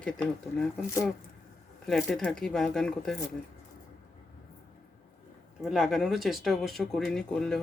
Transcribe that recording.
খেতে হতো না। এখন তো ফ্ল্যাটে থাকি, বাগান কোথায় হবে? তবে লাগানোরও চেষ্টা অবশ্য করিনি, করলে।